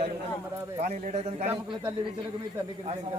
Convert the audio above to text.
కానీ లేట్ అవుతుంది కానీ. తల్లి విద్యలకు మీ తల్లి.